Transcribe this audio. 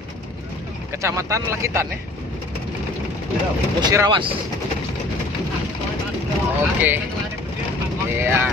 Kecamatan Lakitan ya. Musirawas. Oke. Iya.